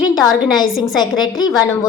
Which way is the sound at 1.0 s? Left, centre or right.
Centre.